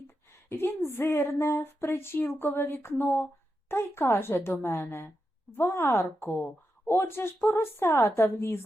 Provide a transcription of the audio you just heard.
Він зирне в причілкове вікно та й каже до мене: "Варко, отже ж поросята влізли.